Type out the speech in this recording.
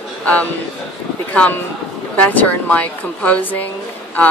Become better in my composing.